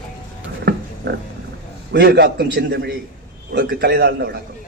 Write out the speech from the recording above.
உயிர் காக்கும் செந்தமிழி உனக்கு தலைதாழ்ந்த வணக்கம்.